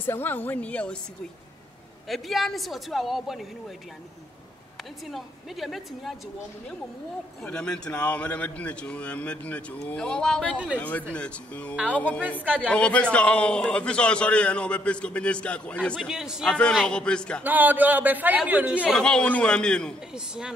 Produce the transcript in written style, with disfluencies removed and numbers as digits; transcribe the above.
Sɛ hwan hwani a ɔsi hɔ yi, ebiara ne sɛ ɔte hɔ a wɔrebɔ ne hwene wɔ aduane ho. Nti no, me deɛ mɛtumi agye wɔn mu, na mmom wokɔ. Mɛdɛ mentena hɔ, mɛdɛ mɛdi n'akyi, mɛdi n'akyi. Ɛwɔ wa wɔ. Mɛdi n'akyi. Ɔkɔpɛ sika deɛ. Ɔkɔpɛ sika, ɔfi sɛ ɔsɔre yɛ na ɔbɛpɛ sika, ɔbɛnya sika, ɔnyɛ sika. Afei na ɔkɔpɛ sika. Na ɔde ɔbɛfa yɛ mmienu nso. Ɔbɛfa wɔn nu wɔn mmienu. Nsia.